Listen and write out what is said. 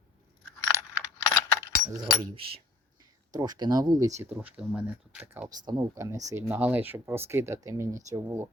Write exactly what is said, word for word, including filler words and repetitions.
Згорівші. Трошки на вулиці, трошки у мене тут така обстановка не сильна, але щоб розкидати, мені цього було.